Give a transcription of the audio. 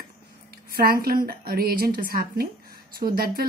Frankland reagent is happening. So that will